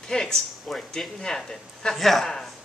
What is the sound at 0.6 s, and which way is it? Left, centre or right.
Speech, centre.